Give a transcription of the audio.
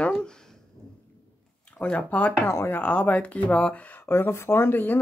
Euer Partner, euer Arbeitgeber, eure Freunde, je